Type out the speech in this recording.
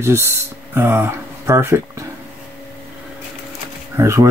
Just perfect. There's where